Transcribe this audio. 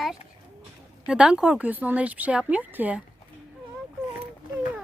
Neden korkuyorsun? Onlar hiçbir şey yapmıyor ki.